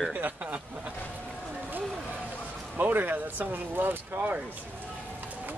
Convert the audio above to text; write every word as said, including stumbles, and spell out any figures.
Motorhead, that's someone who loves cars.